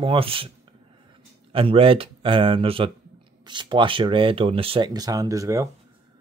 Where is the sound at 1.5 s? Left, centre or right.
Right.